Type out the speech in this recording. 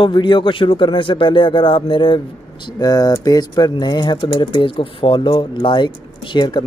तो वीडियो को शुरू करने से पहले अगर आप मेरे पेज पर नए हैं तो मेरे पेज को follow, like, share करना।